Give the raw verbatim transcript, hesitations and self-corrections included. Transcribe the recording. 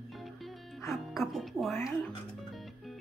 Half cup of oil.